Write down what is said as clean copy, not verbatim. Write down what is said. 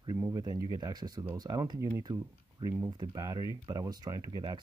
Remove it and you get access to those. I don't think you need to remove the battery, but I was trying to get access.